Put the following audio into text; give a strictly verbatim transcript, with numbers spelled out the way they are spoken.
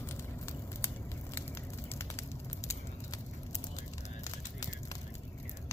On the smaller side, but I figure if I can catch.